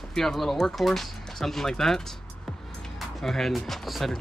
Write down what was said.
If you have a little workhorse, something like that, go ahead and set her